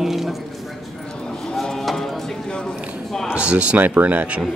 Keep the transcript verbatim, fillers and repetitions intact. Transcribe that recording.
This is a sniper in action.